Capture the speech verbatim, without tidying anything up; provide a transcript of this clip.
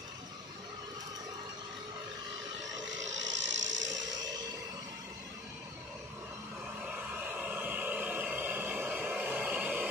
(no speech)